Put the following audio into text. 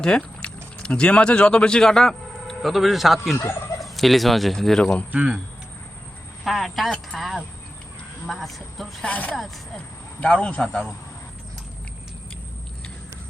যে মাছে যত বেশি কাটা তত বেশি স্বাদ কিন্তু। ইলিশ মাছে যেরকম। কাটা খাও, মাছে তো স্বাদ আছে। দারুণ স্বাদ, দারুণ।